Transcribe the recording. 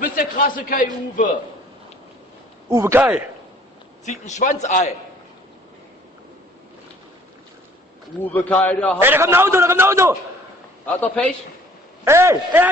Bist der krasse Kai Uwe. Uwe Kai. Zieht einen Schwanz ein. Uwe Kai, der Ey, da kommt ein Auto, da kommt ein Auto! Hat er Pech? Ey, ey!